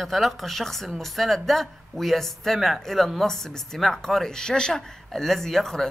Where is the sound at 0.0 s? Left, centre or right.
Centre.